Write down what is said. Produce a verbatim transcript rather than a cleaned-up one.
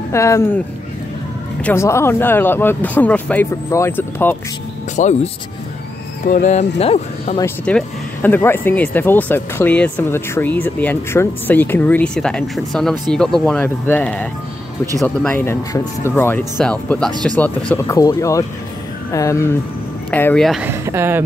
Um, which I was like, oh no, like my, one of my favourite rides at the park's closed. But um, no, I managed to do it. And the great thing is they've also cleared some of the trees at the entrance, so you can really see that entrance sign. Obviously, you've got the one over there, which is like the main entrance to the ride itself, but that's just like the sort of courtyard um, area. Um,